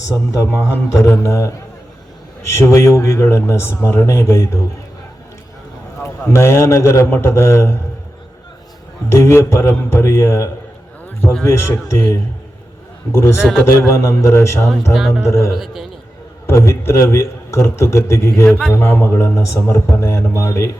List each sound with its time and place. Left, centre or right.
0.1 s a man's voice: left
6.3 s a man's voice: left
9.0 s a man's voice: left
14.9 s a man's voice: centre
15.2 s a man's voice: left
15.5 s a man's voice: centre
16.5 s a man's voice: left